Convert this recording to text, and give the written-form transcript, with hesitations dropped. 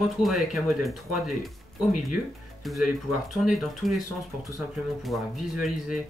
On se retrouve avec un modèle 3D au milieu que vous allez pouvoir tourner dans tous les sens pour tout simplement pouvoir visualiser.